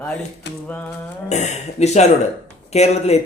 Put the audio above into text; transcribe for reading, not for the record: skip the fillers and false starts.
നിഷാനോട് കേരളത്തിലെ.